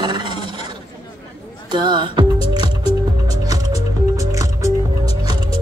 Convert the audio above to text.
Duh.